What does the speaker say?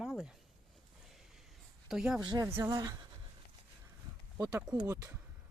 Мали, то я вже взяла отаку от.